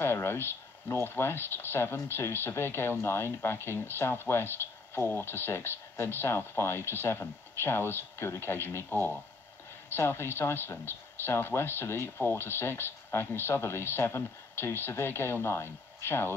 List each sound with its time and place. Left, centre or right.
0.0 s speech: left
9.8 s speech: left